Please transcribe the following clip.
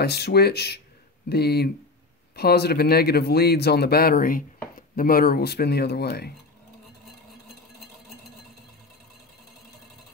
I switch the positive and negative leads on the battery, the motor will spin the other way.